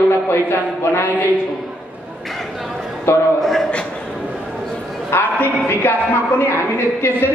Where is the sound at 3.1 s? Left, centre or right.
Left.